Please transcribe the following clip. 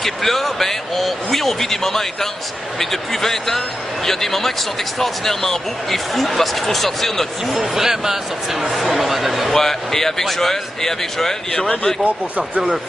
Équipe-là, ben, oui, on vit des moments intenses, mais depuis 20 ans, il y a des moments qui sont extraordinairement beaux et fous parce qu'il faut sortir notre fou. Il faut vraiment sortir le fou à un moment donné. Ouais, et avec Joël, il y a un moment Joël est bon pour sortir le fou.